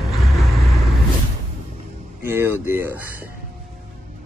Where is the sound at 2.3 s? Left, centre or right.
Centre.